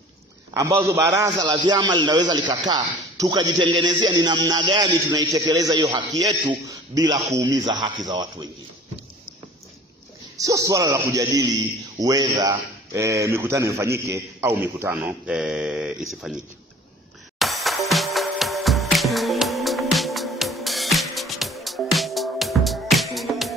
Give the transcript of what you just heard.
Ambazo baraza la vyama linaweza likakaa tukajitengenezea ni namna gani tunaitekeleza hiyo haki yetu bila kuumiza haki za watu wengine. Sio swala la kujadili whether mikutano ifanyike au mikutano isifanyike.